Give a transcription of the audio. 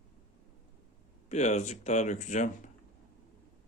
Birazcık daha dökeceğim.